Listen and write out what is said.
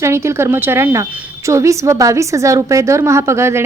श्रेणीतील कर्मचाऱ्यांना 24 व 22 हजार रुपये दरमहा पगार.